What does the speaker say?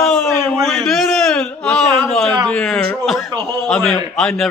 We did it! Oh my dear. The whole way. I mean, I never.